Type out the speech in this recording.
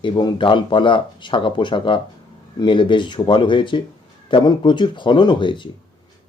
এবং ডালপালা শাখা পোশাখা মেলে বেশ ঝোপালো হয়েছে, তেমন প্রচুর ফলনও হয়েছে।